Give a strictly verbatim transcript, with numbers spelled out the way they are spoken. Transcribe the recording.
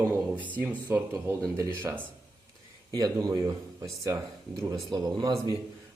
Всім сорту Golden Delicious. І я думаю, ось це друге слово у назві.